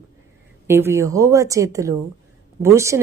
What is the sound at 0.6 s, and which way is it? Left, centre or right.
Speech, centre.